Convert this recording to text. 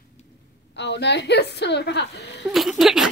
Oh no, it's still right.